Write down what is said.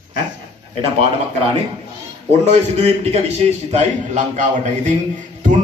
ඈ එහෙනම් පාඩමක් කරානේ. ඔන්න ඔය සිදුවීම් ටික විශේෂිතයි ලංකාවට. ඉතින් තුන්.